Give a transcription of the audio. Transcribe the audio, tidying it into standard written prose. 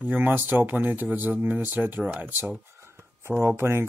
You must open it with administrator rights. So for opening